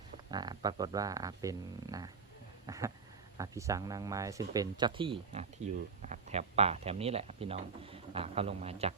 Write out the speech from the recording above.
ปรากฏว่าเป็น ผีสางนางไม้ซึ่งเป็นเจ้าที่ที่อยู่แถบป่าแถบนี้แหละพี่น้อง ก็ลงมาจาก